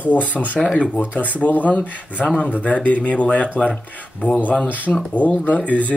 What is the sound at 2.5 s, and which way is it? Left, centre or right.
Speech, left.